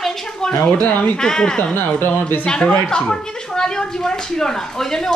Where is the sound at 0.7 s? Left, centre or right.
Left.